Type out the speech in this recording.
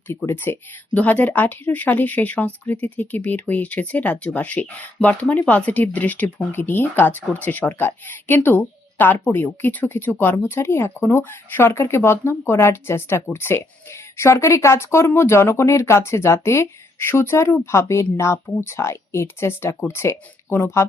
করেছে। 2018 সালে সেই সংস্কৃতি থেকে বের হয়ে এসেছে রাজ্যবাসী। বর্তমানে পজিটিভ দৃষ্টিভঙ্গি নিয়ে কাজ করছে সরকার। কিন্তু তারপরেও কিছু কিছু কর্মচারী এখনো সরকারকে বদনাম করার চেষ্টা করছে। সরকারি কাজকর্ম জনগণের কাছে যাতে সুচারুভাবে না পৌঁছায়, এর চেষ্টা করছে। কোনোভাবে।